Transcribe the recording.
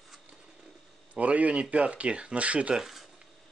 В районе пятки нашита.